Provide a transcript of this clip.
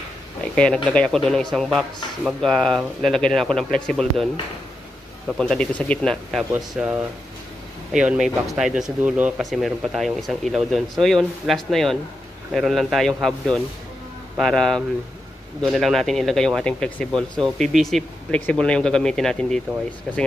Ay, kaya naglagay ako doon ng isang box. Maglalagay na ako ng flexible doon. Papunta dito sa gitna. Tapos ayun, may box tayo doon sa dulo kasi meron pa tayong isang ilaw doon. So yun, last na yun. Meron lang tayong hub doon para doon na lang natin ilagay yung ating flexible. So PVC flexible na yung gagamitin natin dito guys. Kasi